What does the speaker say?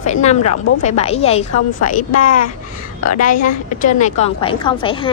5, rộng 4,7, dày 0,3 ở đây ha. Ở trên này còn khoảng 0,2.